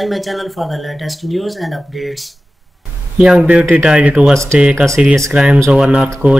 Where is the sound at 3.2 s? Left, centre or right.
Centre.